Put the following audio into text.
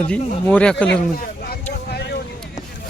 मोऱ्या कलरमध्ये.